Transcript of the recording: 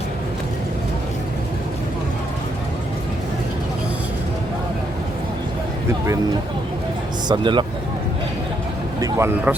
นี่เป็น สัญลักษณ์ ดิวันรั